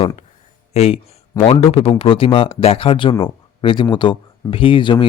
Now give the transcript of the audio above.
এই মণ্ডপ এবং প্রতিমা দেখার জন্য রীতিমতো ভিড় জমিয়ে।